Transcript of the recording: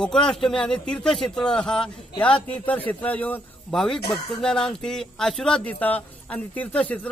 गोकुळाष्टमी आनी तीर्थक्षेत्र आहा. ह्या तीर्थक्षेत्रार येवन भावीक भक्तजनांक ती आशिर्वाद दिता आनी तीर्थक्षेत्र.